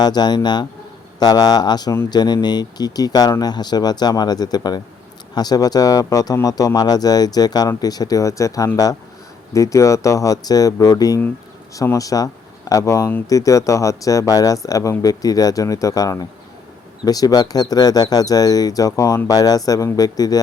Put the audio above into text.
জানি না, তারা আসুন জেনে নেই কী কী কারণে হাঁসের বাচ্চা মারা যেতে পারে। হাঁসের বাচ্চা প্রথমত মারা যায় যে কারণটি, সেটি হচ্ছে ঠান্ডা, দ্বিতীয়ত হচ্ছে ব্রোডিং সমস্যা এবং তৃতীয়ত হচ্ছে ভাইরাস এবং ব্যাকটেরিয়া জনিত কারণে। বেশিরভাগ ক্ষেত্রে দেখা যায় যখন ভাইরাস এবং ব্যাকটেরিয়া।